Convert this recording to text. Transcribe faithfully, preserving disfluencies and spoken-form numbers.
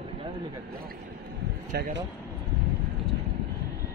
क्या कह रहा हूँ?